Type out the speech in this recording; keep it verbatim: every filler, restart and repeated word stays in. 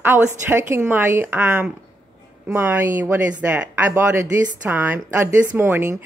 I was checking my, um, my, what is that? I bought it this time, uh, this morning.